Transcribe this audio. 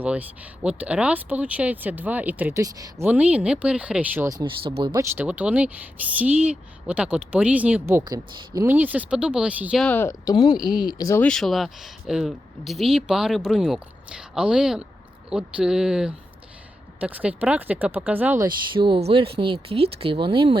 От раз, виходить, два і три. Тобто вони не перехрещувались між собою. Бачите, от вони всі отак от по різні боки. І мені це сподобалось, я тому і залишила дві пари бруньок. Але от, так сказати, практика показала, що верхні квітки, вони